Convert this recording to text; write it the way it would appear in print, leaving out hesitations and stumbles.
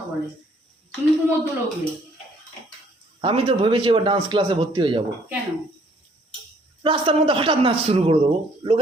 বলে তুমি কুমোর দোলকলে। আমি তো ভেবেছি এবার ডান্স ক্লাসে ভর্তি হয়ে যাব। কেন? রাস্তার মধ্যে হঠাৎ নাচ শুরু করে দেবো, লোকে।